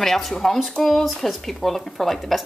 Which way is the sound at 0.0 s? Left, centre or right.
Centre.